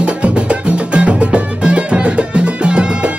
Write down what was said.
(no speech)